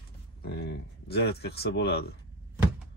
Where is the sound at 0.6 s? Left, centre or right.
Left.